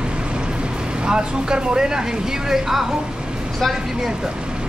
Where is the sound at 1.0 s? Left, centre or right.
Centre.